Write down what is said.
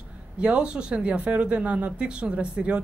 για όσους ενδιαφέρονται να αναπτύξουν δραστηριότητες.